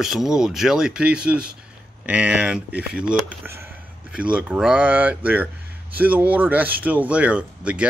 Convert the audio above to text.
There's some little jelly pieces, and if you look right there, see the water? That's still there. The